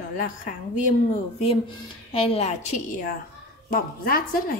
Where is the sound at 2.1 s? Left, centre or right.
Left.